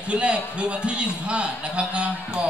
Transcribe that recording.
คืนแรกคือวันที่ 25 นะครับนะก็